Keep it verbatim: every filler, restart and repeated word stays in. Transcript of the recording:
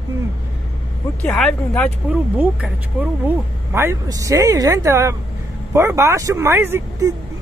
Hum, que raiva que me dá, tipo urubu, cara, tipo urubu. Mais cheio, gente, por baixo, mais de, de